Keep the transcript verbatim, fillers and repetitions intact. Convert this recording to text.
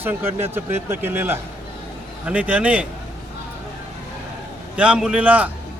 करण्याचा प्रयत्न केलेला आहे आणि त्याने त्या मुलीला.